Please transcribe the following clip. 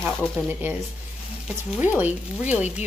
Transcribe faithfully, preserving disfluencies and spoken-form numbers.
How open it is. It's really, really beautiful.